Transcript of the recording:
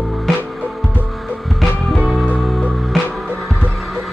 (no speech)